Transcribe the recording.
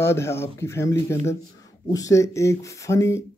है आपकी फैमिली के अंदर, उससे एक फ़नी।